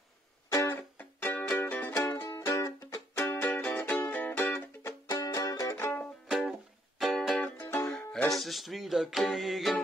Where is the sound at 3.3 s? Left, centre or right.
Left.